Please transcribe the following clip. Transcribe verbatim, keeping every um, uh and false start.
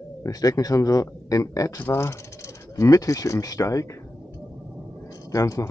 Wir stecken schon so in etwa mittig im Steig. Wir haben es noch.